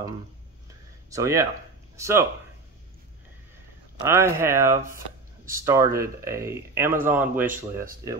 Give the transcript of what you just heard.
So yeah, so I have started a Amazon wish list. It